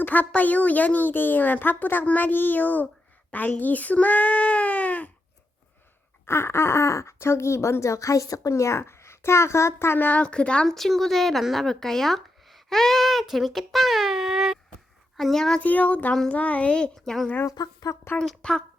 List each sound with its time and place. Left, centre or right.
0.0 s a woman's voice: left
6.2 s speech: left
9.7 s speech: left
10.1 s a woman's voice: centre
10.8 s speech: centre
15.2 s a woman's voice: centre
15.6 s a woman's voice: left
17.5 s speech: left
18.2 s a woman's voice: centre